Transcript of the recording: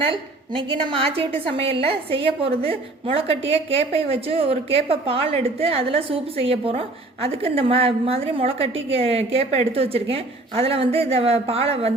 இன்றைக்கி நம்ம ஆச்சி வீட்டு சமையலில் செய்ய போகிறது முளைக்கட்டிய கேப்பை வச்சு ஒரு கேப்பை பால் எடுத்து அதில் சூப் செய்ய போகிறோம். அதுக்கு இந்த மாதிரி முளைக்கட்டி கேப்பை எடுத்து வச்சுருக்கேன். அதில் வந்து இந்த பாலை வந்து